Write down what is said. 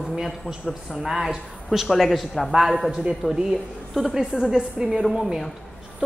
Com os profissionais, com os colegas de trabalho, com a diretoria, tudo precisa desse primeiro momento.